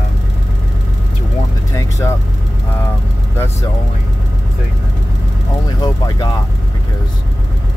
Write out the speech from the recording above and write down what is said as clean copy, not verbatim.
To warm the tanks up. That's the only thing, only hope I got, because